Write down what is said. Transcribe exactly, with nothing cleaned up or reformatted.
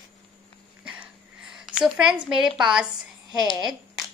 सो friends, मेरे पास है।